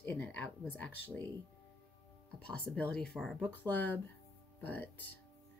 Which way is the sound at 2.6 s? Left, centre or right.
Centre.